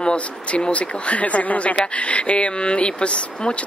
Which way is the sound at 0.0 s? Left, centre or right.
Left.